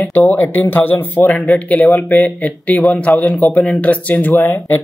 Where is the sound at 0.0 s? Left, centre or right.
Left.